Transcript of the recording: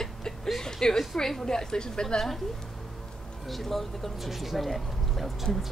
It was pretty funny actually, she'd been there. She loaded the guns and is it ready? Now 2.